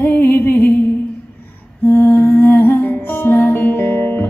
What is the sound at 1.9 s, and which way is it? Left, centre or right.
Music, left.